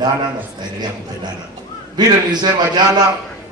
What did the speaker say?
Na tutaendelea kupendana. Vile nilisema jana.